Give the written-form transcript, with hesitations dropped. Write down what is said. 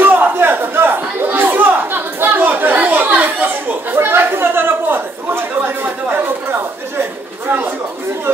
Вот это, да. Еще. Вот, пошел. Вот так и надо работать. Ручки давай, давай, давай. Лево, право, движение. Право.